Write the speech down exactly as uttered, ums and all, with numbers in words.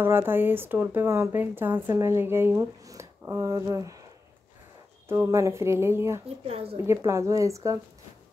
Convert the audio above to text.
लग रहा था ये स्टोर पे वहाँ पे जहाँ से मैं ले गई हूँ, और तो मैंने फिर ये ले लिया। ये प्लाजो ये प्लाजो है इसका।